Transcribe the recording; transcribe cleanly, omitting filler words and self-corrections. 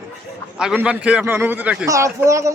আগুন পান খেয়ে আপনার অনুভূতিটা কি?